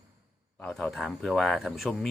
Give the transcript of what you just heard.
บ่าวเฒ่าถามเพื่อว่าท่านผู้ชมมี